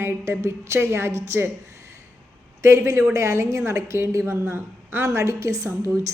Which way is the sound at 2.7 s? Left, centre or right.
Right.